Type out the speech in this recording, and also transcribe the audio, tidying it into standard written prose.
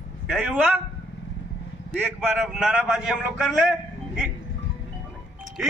यही हुआ। एक बार अब नाराबाजी हम लोग कर ले।